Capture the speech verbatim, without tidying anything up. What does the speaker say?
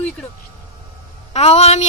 इकडं. अहो, आम्ही.